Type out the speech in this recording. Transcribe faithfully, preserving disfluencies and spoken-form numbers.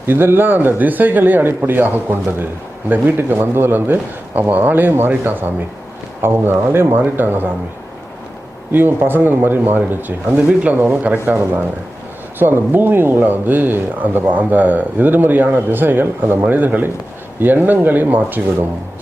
இதெல்லாம் அந்த திசைகளை அடிப்படையாக கொண்டது. இந்த வீட்டுக்கு வந்ததுலேருந்து அவன் ஆளே மாறிட்டான் சாமி, அவங்க ஆளே மாறிட்டாங்க சாமி, இவன் பசங்க இந்த மாதிரி மாறிடுச்சு, அந்த வீட்டில் இருந்தவங்க கரெக்டாக இருந்தாங்க. ஸோ அந்த பூமி உங்களை வந்து அந்த அந்த எதிர்மறையான திசைகள் அந்த மனிதர்களை எண்ணங்களை மாற்றிவிடும்.